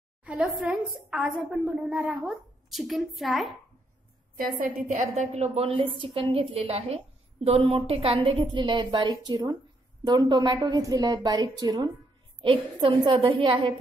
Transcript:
Hello friends, आज आपण बनवणार आहोत चिकन फ्राय. त्यासाठी ते अर्धा kilo boneless chicken घेतलेलं आहे, 2 मोठे कांदे घेतलेले आहेत बारीक चिरून, 2 टोमॅटो घेतलेले आहेत बारीक चिरून, 1 चमचा दही आहे.